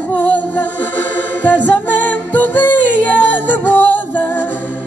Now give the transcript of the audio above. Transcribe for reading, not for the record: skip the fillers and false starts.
Boda, casamento, dia de boda.